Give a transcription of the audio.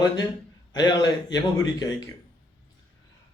പറഞ്ഞ് അയാളെ യമപുരിക്ക് അയക്കും.